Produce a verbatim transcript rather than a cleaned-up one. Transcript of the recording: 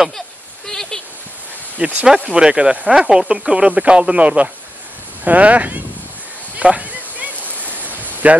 Yetişmez ki buraya kadar. Ha? Hortum kıvrıldı, kaldın orada. Ha? Ka- Gel.